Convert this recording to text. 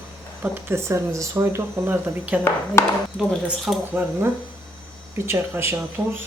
Patateslerimizi soyduk. Bunları da bir kenara alıyorum. Domates kabuklarını bir çay kaşığı tuz.